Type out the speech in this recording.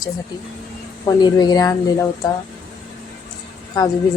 त्याच्यासाठी पनीर वगैरे आणलेला होता. काजू.